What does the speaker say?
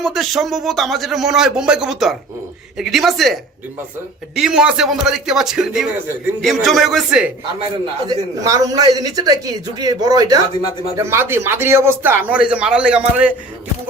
মধ্যে সম্ভবত আমার যেটা মনে হয় বোম্বাই কবুতর। এর কি ডিম আছে? ডিম আছে। ডিমও আছে বন্ধুরা, দেখতে পাচ্ছেন। ডিম জমে গেছে, ডিম ডিম জমে গেছে। আর মাইরেন না, আর দিন না। মারুম না। এই যে নিচেটা কি জুটি বড় এটা? মাদি, মাদি, মাদি। এটা মাদি, মাদির এই অবস্থা। নর এই যে মারার লেগা মারে কেমন।